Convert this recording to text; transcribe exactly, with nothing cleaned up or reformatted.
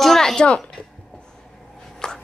Do not, don't.